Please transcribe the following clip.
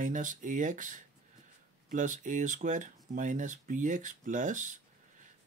Minus ax plus a square minus bx plus.